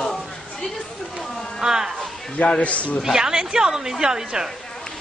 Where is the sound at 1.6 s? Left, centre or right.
Centre.